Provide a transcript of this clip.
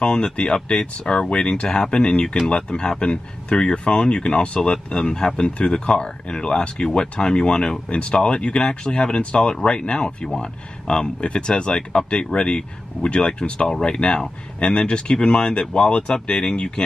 Phone that the updates are waiting to happen, and you can let them happen through your phone. You can also let them happen through the car, and it'll ask you what time you want to install it. You can actually have it install it right now if you want. If it says like update ready, would you like to install right now? And then just keep in mind that while it's updating, you can't